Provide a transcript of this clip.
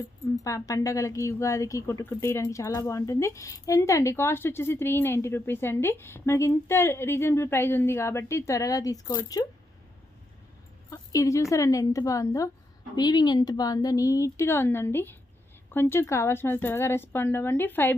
పండగలకి, ఉగాదికి కుట్టేయడానికి చాలా బాగుంటుంది. ఎంత అండి కాస్ట్ వచ్చేసి 390 రూపీస్ అండి. మనకి ఇంత రీజనబుల్ ప్రైస్ ఉంది కాబట్టి త్వరగా తీసుకోవచ్చు. ఇది చూసారండి ఎంత బాగుందో, వీవింగ్ ఎంత బాగుందో, నీట్గా ఉందండి. కొంచెం కావాల్సిన వాళ్ళు త్వరగా రెస్పాండ్ అవ్వండి. 5.